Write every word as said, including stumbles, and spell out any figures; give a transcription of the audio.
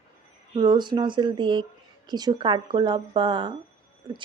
রোজ nozzle দিয়ে কিছু কাঠগোলাপ বা।